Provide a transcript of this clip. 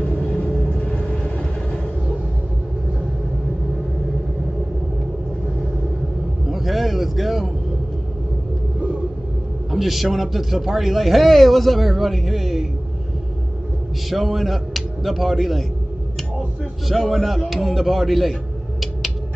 Okay, let's go. I'm just showing up to the party late. Hey, what's up, everybody? Hey. Showing up the party late. Showing up the party late.